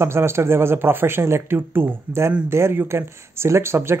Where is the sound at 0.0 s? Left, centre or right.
Right.